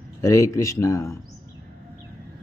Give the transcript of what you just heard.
Hare Krishna.